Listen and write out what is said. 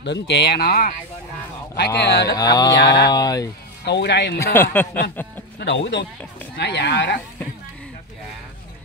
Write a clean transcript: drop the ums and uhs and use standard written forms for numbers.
Đừng chè nó. Thấy cái đất ông bây giờ đó. Tôi đây mà nó đuổi tôi nãy giờ đó.